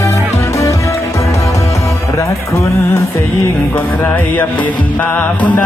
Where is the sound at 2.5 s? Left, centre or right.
Left.